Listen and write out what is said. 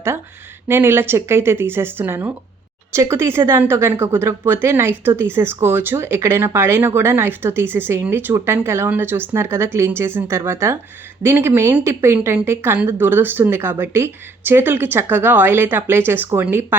నేను ఇలా చెక్ అయితే తీసేస్తున్నాను. చెక్కు తీసేదాంతో కనుక కుదరకపోతే నైఫ్తో తీసేసుకోవచ్చు. ఎక్కడైనా పాడైనా కూడా నైఫ్తో తీసేసేయండి. చూడటానికి ఎలా ఉందో చూస్తున్నారు కదా క్లీన్ చేసిన తర్వాత. దీనికి మెయిన్ టిప్ ఏంటంటే కంద దురదొస్తుంది కాబట్టి చేతులకి చక్కగా ఆయిల్ అయితే అప్లై చేసుకోండి.